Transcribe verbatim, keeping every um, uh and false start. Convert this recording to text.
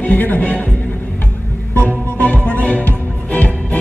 ठीक है ना?